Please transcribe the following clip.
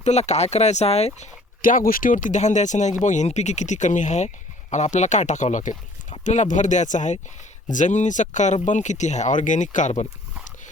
आपल्याला काय करायचं आहे त्या गोष्टीवरती ध्यान द्यायचं नाही की बाबा NPK किती कमी आहे आणि आपल्याला काय टाकावं लागेल. आपल्याला भर द्यायचा आहे जमिनीचं कार्बन किती आहे, ऑर्गॅनिक कार्बन.